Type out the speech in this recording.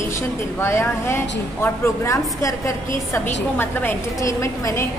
दिलवाया है और प्रोग्राम्स कर करके सभी को मतलब एंटरटेनमेंट मैंने।